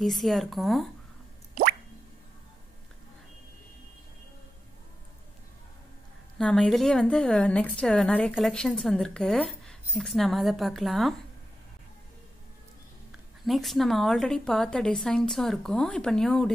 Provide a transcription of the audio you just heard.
ஈஸியாக இருக்கும். நாம் இதுலேயே வந்து நெக்ஸ்ட் நிறைய கலெக்ஷன்ஸ் வந்திருக்கு. நெக்ஸ்ட் நம்ம அதை பார்க்கலாம். நெக்ஸ்ட் நம்ம ஆல்ரெடி பார்த்த டிசைன்ஸும் இருக்கும். இப்போ நியூ